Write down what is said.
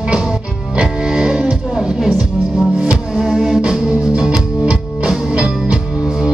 When the darkness was my friend.